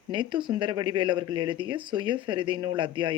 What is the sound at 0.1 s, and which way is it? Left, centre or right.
Speech, centre.